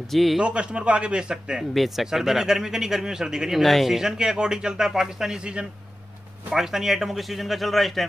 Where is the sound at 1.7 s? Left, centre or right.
Centre.